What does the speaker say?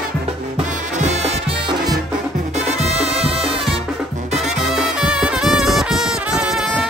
(no speech)